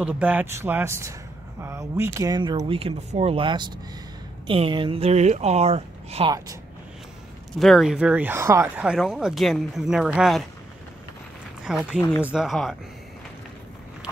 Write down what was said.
The batch last weekend or weekend before last, and they are hot. Very, very hot. I don't, again, have never had jalapenos that hot.